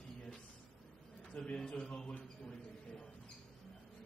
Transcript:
TS，这边最后会多一个 KI。